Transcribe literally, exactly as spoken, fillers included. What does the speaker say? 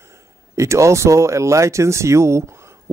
It also enlightens you.